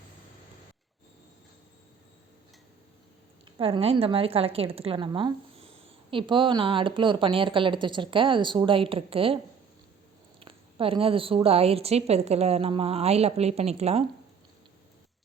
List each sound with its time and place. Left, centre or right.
3.6 s a woman's voice: right
10.4 s a woman's voice: right